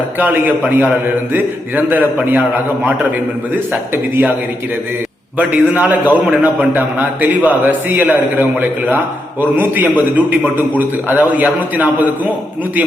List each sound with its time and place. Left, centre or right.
0.2 s a man's voice: right
3.9 s a man's voice: right
5.4 s a man's voice: centre